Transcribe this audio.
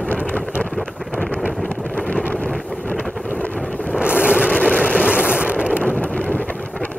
(no speech)